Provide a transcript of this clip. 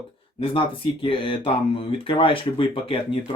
Не знати, скільки там відкриваєш будь-який пакет Nitro.